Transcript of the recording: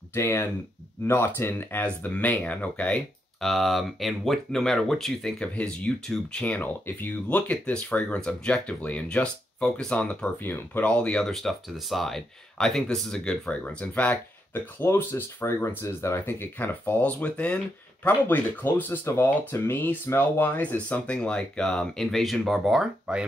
Dan Naughton as the man, okay? And no matter what you think of his YouTube channel, if you look at this fragrance objectively and just focus on the perfume, put all the other stuff to the side, I think this is a good fragrance. In fact, the closest fragrances that I think it kind of falls within, probably the closest of all to me, smell-wise, is something like Invasion Barbare by M.